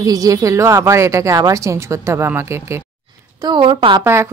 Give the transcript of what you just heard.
ভিজিয়ে ফেললো, আবার এটাকে আবার চেঞ্জ করতে হবে আমাকে। তো ওর পাপা এখন।